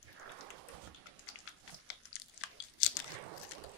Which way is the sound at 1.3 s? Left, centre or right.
Left.